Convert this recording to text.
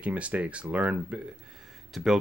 Mistakes, learn to build.